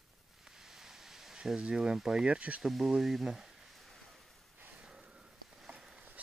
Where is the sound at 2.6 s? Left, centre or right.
Centre.